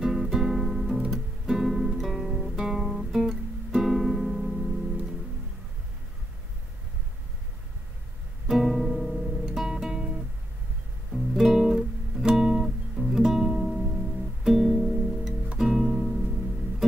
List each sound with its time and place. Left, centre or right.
0.0 s music: centre
1.1 s guitar: centre
2.5 s guitar: centre
8.5 s music: centre
11.3 s guitar: centre
12.9 s music: centre
15.5 s music: centre